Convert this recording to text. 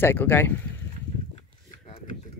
Cycle guy.